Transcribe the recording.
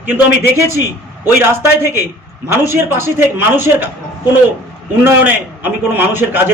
কিন্তু আমি দেখেছি ওই রাস্তায় থেকে মানুষের পাশে থেকে মানুষের কোনো উন্নয়নে আমি কোনো মানুষের কাজে।